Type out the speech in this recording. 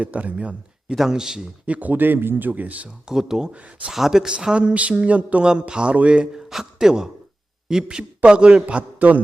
따르면 이 당시 이 고대의 민족에서 그것도 430년 동안 바로의 학대와 이 핍박을 받던.